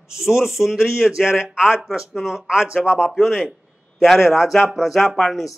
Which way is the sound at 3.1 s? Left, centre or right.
Centre.